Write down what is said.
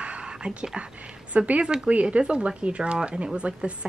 I can't. So basically it is a lucky draw, and it was like the